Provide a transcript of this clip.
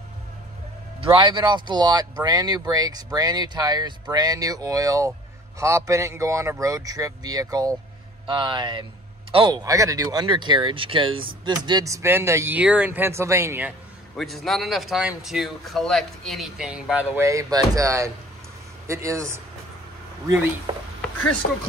Drive it off the lot, brand new brakes, brand new tires, brand new oil. Hop in it and go on a road trip vehicle. Oh, I got to do undercarriage because this did spend a year in Pennsylvania, which is not enough time to collect anything, by the way, but it is really crystal clear.